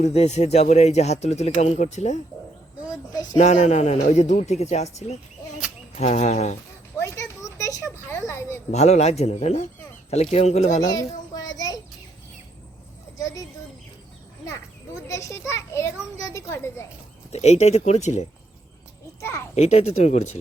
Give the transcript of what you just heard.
দেশে যাবো রে, এই যে হাত তুলে তুলে কেমন করছিলে? দূর দেশে। না না না না না, ওই যে দূর থেকে যে আসছিলে। হ্যাঁ হ্যাঁ হ্যাঁ, ওইটা দূর দেশে ভালো লাগবে। ভালো লাগছে না, তাই না? তাহলে কিরকম করলে ভালো হবে? এরকম করা যায় যদি দুধ না দূর দেশেটা এরকম যদি করা যায়। তো এইটাই তো করেছিলে, এটাই। এইটাই তো তুমি করেছিলে।